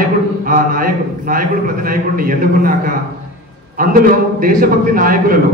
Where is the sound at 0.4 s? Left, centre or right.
Right.